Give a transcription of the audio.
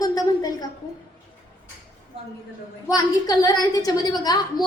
कोणता म्हणता येईल काकू? वांगी कलर. आणि त्याच्यामध्ये बघा.